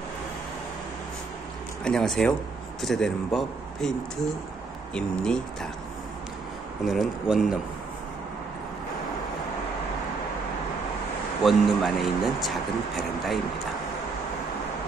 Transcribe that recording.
안녕하세요. 부자되는 법 페인트입니다. 오늘은 원룸 안에 있는 작은 베란다입니다.